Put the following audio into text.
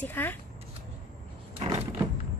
สิคะ